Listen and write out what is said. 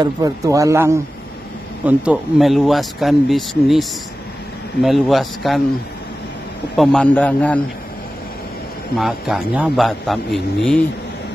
Berpetualang untuk meluaskan bisnis, meluaskan pemandangan. Makanya Batam ini.